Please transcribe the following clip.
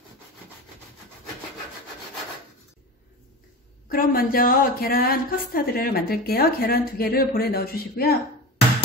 그럼 먼저 계란 커스터드를 만들게요. 계란 2개를 볼에 넣어주시고요.